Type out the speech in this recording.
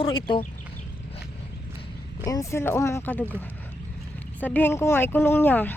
Ito. Yan sila, oh, mga kadugo. Sabihin ko nga, ikulong niya.